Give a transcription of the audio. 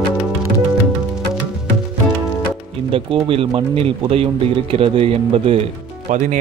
இந்த கோவில் மண்ணில் புதையுண்டு இருக்கிறது என்பது 17.